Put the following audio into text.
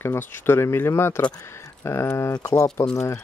У нас 4 мм, клапани.